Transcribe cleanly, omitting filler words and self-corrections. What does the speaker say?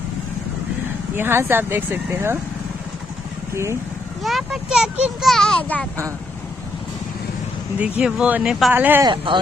यहाँ से आप देख सकते हो कि यहाँ पर चेकिंग कराया जाता है। हाँ। देखिए वो नेपाल है।